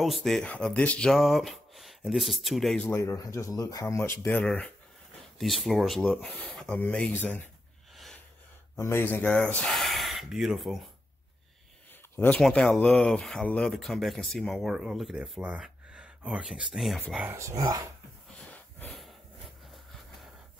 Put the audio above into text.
Posted of this job, and this is 2 days later. And just look how much better these floors look. Amazing. Amazing, guys. Beautiful. So that's one thing I love. I love to come back and see my work. Oh, look at that fly. Oh, I can't stand flies. Ah.